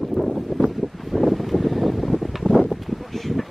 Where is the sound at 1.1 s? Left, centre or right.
Centre.